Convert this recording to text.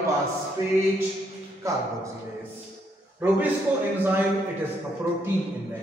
Phosphate carboxylase. Rubisco enzyme, it is a protein in nature.